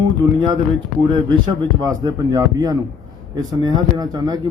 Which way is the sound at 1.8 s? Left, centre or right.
Centre.